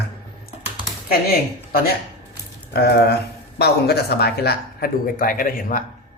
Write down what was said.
แค่นี้เอง ตอนเนี้ย เป้าคุณก็จะสบายขึ้นละ ถ้าดูไกลๆก็จะเห็นว่า